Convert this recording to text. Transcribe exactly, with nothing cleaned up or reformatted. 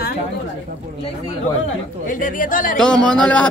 El de diez dólares. Todo mundo no le vas a